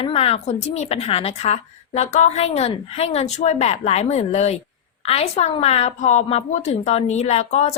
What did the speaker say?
มาคนที่มีปัญหานะคะ แล้วก็ให้เงินช่วยแบบหลายหมื่นเลย ไอซ์ฟังมาพอมาพูดถึงตอนนี้แล้วก็จะ